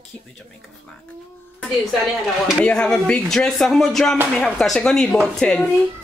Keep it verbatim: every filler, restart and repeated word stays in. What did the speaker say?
Keep the Jamaica flag. And you have a big dresser. How much drama me have? Because you're gonna need about ten.